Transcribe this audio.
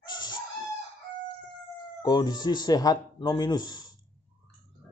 Kondisi sehat no minus.